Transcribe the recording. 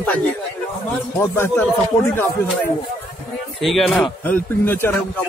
बहुत बेहतर supporting officer है वो, ठीक है ना, हेल्पिंग नेचर है उनका।